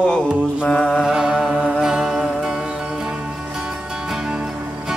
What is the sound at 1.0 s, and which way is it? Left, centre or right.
Music, centre.